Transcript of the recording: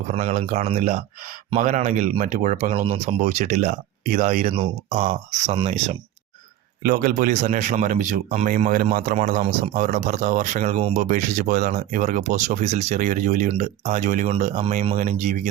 ആഭരണങ്ങളും കാണുന്നില്ല. മകനാണെങ്കിൽ മറ്റു കുഴപ്പങ്ങളൊന്നും സംഭവിച്ചിട്ടില്ല. ഇതായിരുന്നു ആ സന്ദേശം. ലോക്കൽ പോലീസ് അന്വേഷണം ആരംഭിച്ചു. അമ്മയും മകനും മാത്രമാണ് താമസം. അവരുടെ ഭർത്താവ് വർഷങ്ങൾക്ക് മുമ്പ് ഉപേക്ഷിച്ച് പോയതാണ്. ഇവർക്ക് പോസ്റ്റ് ഓഫീസിൽ ചെറിയൊരു ജോലിയുണ്ട്. ആ ജോലി കൊണ്ട് അമ്മയും മകനും ജീവിക്കുന്നു.